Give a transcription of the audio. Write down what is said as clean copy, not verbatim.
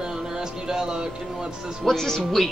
Rescue dialogue, and what's this What's this we?